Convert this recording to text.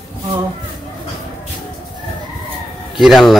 কি রান্না?